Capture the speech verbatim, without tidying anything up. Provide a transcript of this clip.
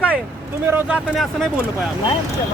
काय तुम्ही रोज जाताना असं नाही बोललो पाहिजे.